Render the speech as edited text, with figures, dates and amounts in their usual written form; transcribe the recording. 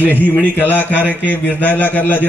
ही मणी कलाकार के बिरदायला करला।